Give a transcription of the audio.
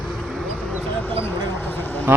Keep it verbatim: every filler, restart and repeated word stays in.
ಮೂವತ್ತು ವರ್ಷ ಆಯ್ತಲ್ಲ ಮೂರೇ.